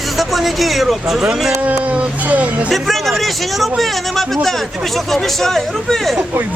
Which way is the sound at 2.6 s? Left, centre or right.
Centre.